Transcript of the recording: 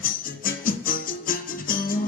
(no speech)